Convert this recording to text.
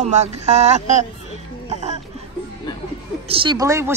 Oh my God. She believed what